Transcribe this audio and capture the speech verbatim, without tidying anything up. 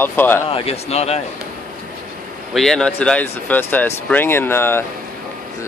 Wildfire. No, I guess not, eh? Well, yeah, no, today's the first day of spring, and uh,